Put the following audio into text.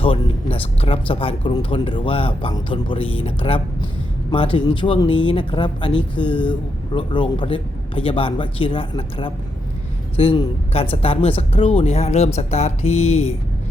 ธนนะครับสะพานกรุงธนหรือว่าฝั่งธนบุรีนะครับ มาถึงช่วงนี้นะครับ อันนี้คือโรงพยาบาลวชิระนะครับ ซึ่งการสตาร์ทเมื่อสักครู่นี้ฮะเริ่มสตาร์ทที่